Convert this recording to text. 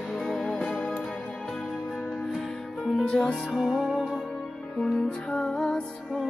혼자서 혼자서.